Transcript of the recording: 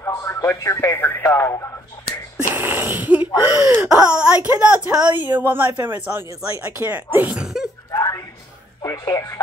What's your favorite song? I cannot tell you what my favorite song is. Like, I can't. You can't.